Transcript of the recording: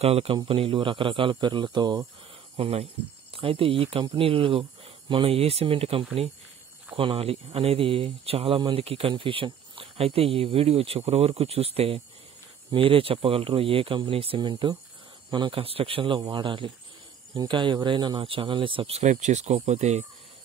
రకరకాల కంపెనీలు రకరకాల పేర్లతో ఉన్నాయి. అయితే ఈ కంపెనీలలో మనం ఏ సిమెంట్ కంపెనీ కొనాలి అనేది చాలామందికి కన్ఫ్యూషన్. అయితే ఈ వీడియో చివరి వరకు చూస్తే మీరే చెప్పగలరు ఏ కంపెనీ సిమెంటు మనం కన్స్ట్రక్షన్లో వాడాలి. ఇంకా ఎవరైనా నా ఛానల్ని సబ్స్క్రైబ్ చేసుకోకపోతే